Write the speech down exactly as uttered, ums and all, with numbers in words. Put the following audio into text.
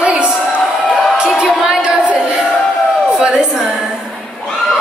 Please keep your mind open for this one.